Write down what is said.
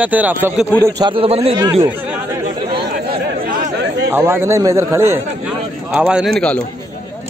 तेरा सबके पूरे एक तो बन गई वीडियो। आवाज नहीं, मैं इधर खड़े है, आवाज नहीं निकालो।